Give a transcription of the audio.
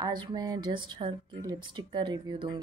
आज मैं just herb की लिपस्टिक का रिव्यू दूंगी।